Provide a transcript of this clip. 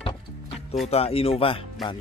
Toyota Innova bản.